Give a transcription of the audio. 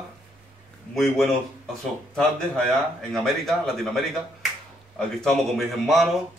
Muy buenas tardes allá en América, Latinoamérica. Aquí estamos con mis hermanos.